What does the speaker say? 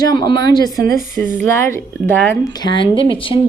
Ama öncesinde sizlerden kendim için